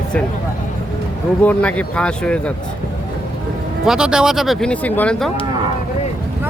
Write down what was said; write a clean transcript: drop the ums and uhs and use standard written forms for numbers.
দেখছেন, গোবর নাকি ফাঁস হয়ে যাচ্ছে। কত দেওয়া যাবে ফিনিশিং বলেন তো?